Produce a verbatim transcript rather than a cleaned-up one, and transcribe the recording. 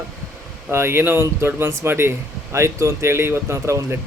ಆ, ಏನೋ ಒಂದು ದೊಡ್ಡ ಮನ್ಸು ಮಾಡಿ ಆಯಿತು ಅಂತೇಳಿ ಇವತ್ತು ನನ್ನ ಹತ್ರ ಒಂದು ಲೆಟ್ರ್.